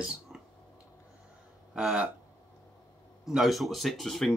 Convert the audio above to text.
No sort of citrus thing.